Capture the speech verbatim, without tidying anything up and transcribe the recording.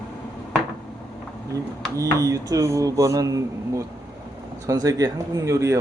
이, 이 유튜버는 뭐 전 세계 한국 요리의.